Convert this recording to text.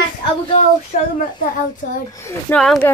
I will go show them at the outside. No, I'm going.